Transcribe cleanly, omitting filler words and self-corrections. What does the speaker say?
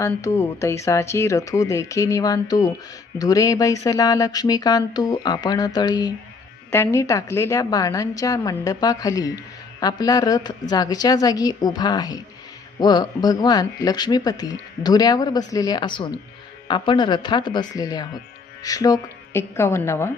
अंतू तैसाची रथू देखे निवांतू, धुरे बैसला लक्ष्मीकांतू आपण तळी. त्यांनी टाकलेल्या बाणांच्या मंडपाखाली आपला रथ जागच्या जागी उभा आहे व भगवान लक्ष्मीपती धुऱ्यावर बसलेले असून आपण रथात बसलेले आहोत. श्लोक 51वा.